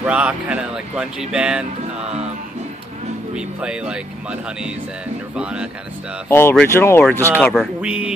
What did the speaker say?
Rock, kind of like grungy band. We play like Mudhoneys and Nirvana kind of stuff. All original or just cover? We